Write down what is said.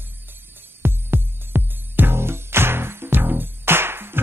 (no speech)